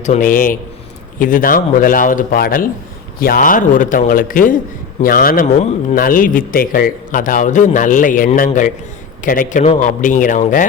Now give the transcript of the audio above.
துணையே. இதுதான் முதலாவது பாடல். யார் ஒருத்தவங்களுக்கு ஞானமும் நல் வித்தைகள், அதாவது நல்ல எண்ணங்கள் கிடைக்கணும் அப்படிங்கிறவங்க.